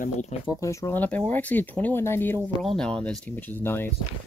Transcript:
Mobile 24 players rolling up, and we're actually at 2198 overall now on this team, which is nice.